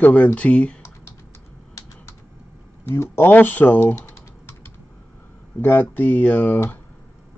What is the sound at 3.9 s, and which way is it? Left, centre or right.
Typing, left.